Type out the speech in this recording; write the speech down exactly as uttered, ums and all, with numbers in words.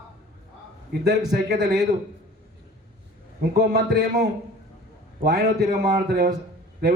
ఇద్దరికి సఖ్యత లేదు. ఇంకో మంత్రి ఏమో ఆయన తిరగ మాట్లాడతారు.